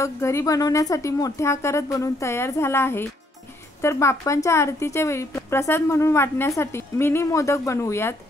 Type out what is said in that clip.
घरी बनवण्यासाठी मोठ्या आकारात बनवून तयार झाला आहे. तर बाप्पांच्या आरतीच्या वेळी प्रसाद म्हणून वाटण्यासाठी मिनी मोदक बनवूयात.